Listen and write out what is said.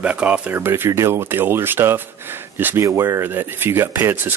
Back off there. But if you're dealing with the older stuff, just be aware that if you got pits, it's